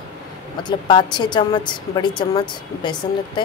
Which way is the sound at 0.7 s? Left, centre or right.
Centre.